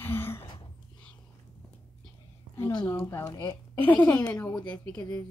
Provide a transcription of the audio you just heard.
I don't know about it. I can't even hold this because it's